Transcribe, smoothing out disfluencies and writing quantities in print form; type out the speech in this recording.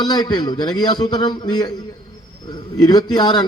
കൊല്ലായിട്ടേ ഉള്ളൂ. ജനകീയാസൂത്രണം ഈ 26.